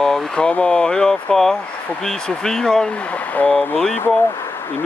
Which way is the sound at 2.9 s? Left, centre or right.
Left.